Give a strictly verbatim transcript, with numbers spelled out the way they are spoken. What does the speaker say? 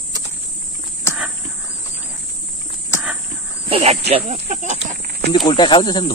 ଏମିତି କୋଲଟା ଖାଉଛ ସେମିତି।